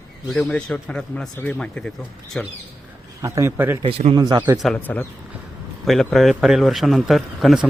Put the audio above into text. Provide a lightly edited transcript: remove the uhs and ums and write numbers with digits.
व्हिडिओमध्ये शेवटपर्यंत तुम्हाला सगळी माहिती देतो. चलो, आता मी परेल स्टेशनवरून जातोय चालत चालत. पहिलं परेल वर्षानंतर कनसन.